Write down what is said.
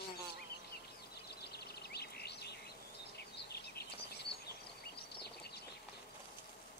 (no speech)